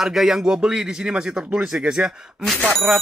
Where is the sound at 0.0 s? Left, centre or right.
Centre.